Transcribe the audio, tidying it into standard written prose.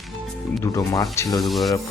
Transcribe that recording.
দুটো মাছ ছিল, দুটো।